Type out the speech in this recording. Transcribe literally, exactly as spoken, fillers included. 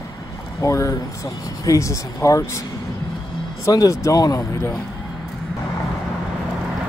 Order some pieces and parts. Something just dawned on me though.